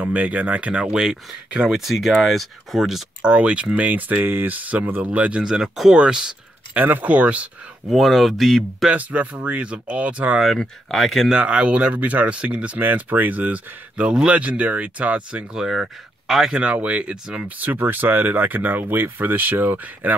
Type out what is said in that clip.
Omega, and I cannot wait. Cannot wait to see guys who are just ROH mainstays, some of the legends, and of course, one of the best referees of all time. I will never be tired of singing this man's praises, the legendary Todd Sinclair. I cannot wait. I'm super excited. I cannot wait for this show, and I